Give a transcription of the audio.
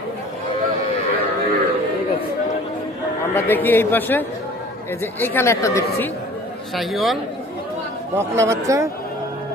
ঠিক আছে, আমরা দেখি এই পাশে, এই যে এইখানে একটা দেখছি শাহিওয়াল বকনা বাচ্চা।